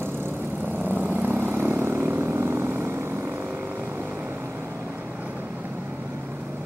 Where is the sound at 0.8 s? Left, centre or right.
Right.